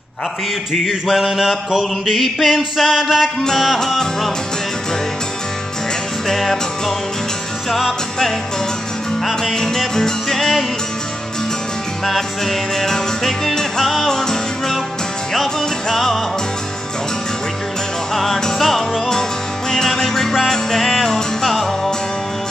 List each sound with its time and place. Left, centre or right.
1.1 s mantra: centre
2.4 s music: centre
3.0 s mantra: centre
3.4 s music: centre
6.2 s music: centre
9.2 s music: centre
12.1 s music: centre
15.9 s music: centre
18.1 s music: centre